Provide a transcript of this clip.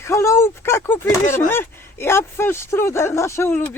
Holoubka kupiliśmy i Apfelstrudel nasze ulubione.